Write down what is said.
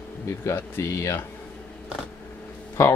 We've got the power.